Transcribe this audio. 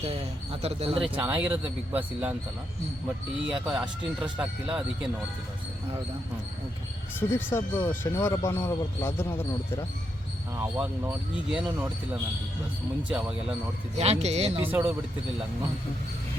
ಆ ಥರದ್ದೆಲ್ಲ? ಅಂದ್ರೆ ಚೆನ್ನಾಗಿರುತ್ತೆ ಬಿಗ್ ಬಾಸ್, ಇಲ್ಲ ಅಂತಲ್ಲ. ಬಟ್ ಈಗ ಯಾಕೋ ಅಷ್ಟು ಇಂಟ್ರೆಸ್ಟ್ ಆಗ್ತಿಲ್ಲ, ಅದಕ್ಕೆ ನೋಡ್ತಿಲ್ಲ ಅಷ್ಟೇ. ಹೌದಾ? ಓಕೆ. ಸುದೀಪ್ ಸರ್ದು ಶನಿವಾರ ಭಾನುವಾರ ಬರ್ತಲ್ಲ, ಅದನ್ನಾದ್ರೂ ನೋಡ್ತೀರಾ? ಅವಾಗ ನೋಡಿ, ಈಗೇನು ನೋಡ್ತಿಲ್ಲ ನಾನು ಬಿಗ್ ಬಾಸ್. ಮುಂಚೆ ಅವಾಗೆಲ್ಲ ನೋಡ್ತಿದ್ದೆ. ಯಾಕೆ, ಏನು? ಎಪಿಸೋಡು ಬಿಡ್ತಿರ್ಲಿಲ್ಲ ಹಂಗೆ.